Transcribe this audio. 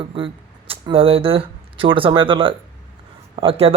അതായത് ചൂട് സമയത്തുള്ള.